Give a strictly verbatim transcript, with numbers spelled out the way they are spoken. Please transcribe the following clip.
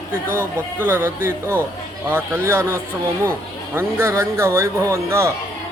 భక్తితో, భక్తుల రద్దీతో ఆ కళ్యాణోత్సవము అంగరంగ వైభవంగా.